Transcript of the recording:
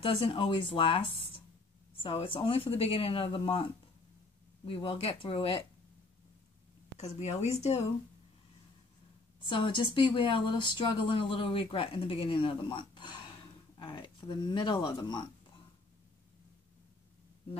Doesn't always last. So it's only for the beginning of the month. We will get through it because we always do. So just beware, a little struggle and a little regret in the beginning of the month. All right, for the middle of the month.